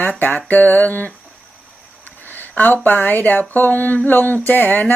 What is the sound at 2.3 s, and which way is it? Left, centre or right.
Speech, left.